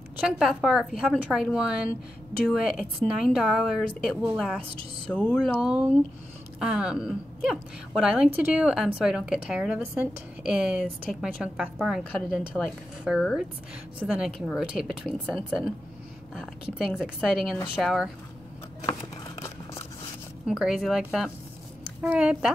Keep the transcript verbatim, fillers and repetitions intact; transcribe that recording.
Chunk Bath Bar, if you haven't tried one, do it. It's nine dollars. It will last so long. Um, yeah, what I like to do, um, so I don't get tired of a scent, is take my Chunk Bath Bar and cut it into like thirds, so then I can rotate between scents and, uh, keep things exciting in the shower. I'm crazy like that. All right, bye.